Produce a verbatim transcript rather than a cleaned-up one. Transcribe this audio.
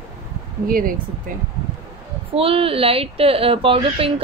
ये देख सकते हैं, full light powder pink.